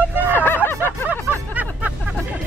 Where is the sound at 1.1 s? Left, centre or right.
Right.